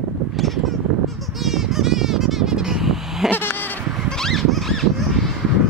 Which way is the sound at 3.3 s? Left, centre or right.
Left.